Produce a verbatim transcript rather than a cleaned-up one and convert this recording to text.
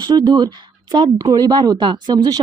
अश्रुधूरचा गोळीबार होता. समजू.